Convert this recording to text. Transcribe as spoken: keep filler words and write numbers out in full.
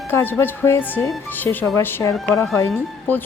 কাজবাজ হয়েছে, সেসব আর শেয়ার করা হয়নি। প্রচুর।